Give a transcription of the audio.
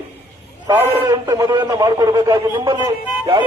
1008 ಮದುವೆಯನ್ನ ಮಾಡಿಕೊಡ್ಬೇಕಾಗಿ ನಿಮ್ಮಲ್ಲಿ ಯಾರೇ.